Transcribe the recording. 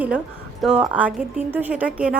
তো আগের দিন তো সেটা কেনা।